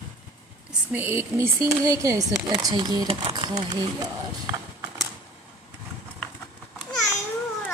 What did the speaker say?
इसमें एक मिसिंग है क्या इस वक्त? अच्छा ये रखा है यार।